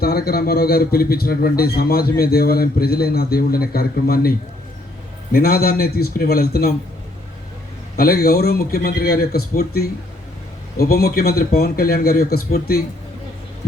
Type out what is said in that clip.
తారక రామారావు గారు పిలిపించినటువంటి సమాజమే దేవాలయం, ప్రజలే నా దేవుళ్ళు అనే కార్యక్రమాన్ని, నినాదాన్ని తీసుకుని వాళ్ళు వెళ్తున్నాం. అలాగే గౌరవ ముఖ్యమంత్రి గారి యొక్క స్ఫూర్తి, ఉప ముఖ్యమంత్రి పవన్ కళ్యాణ్ గారి యొక్క స్ఫూర్తి.